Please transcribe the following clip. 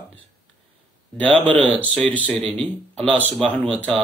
දයාබර සොයුරු සොයුරියනි, අල්ලාහ් සුබ්හානහු වතාලා.